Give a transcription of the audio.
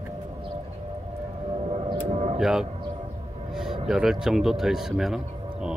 약 열흘 정도 더 있으면.